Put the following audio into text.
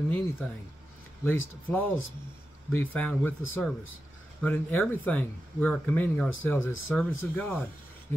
In anything, lest flaws be found with the service. But in everything we are commending ourselves as servants of God, in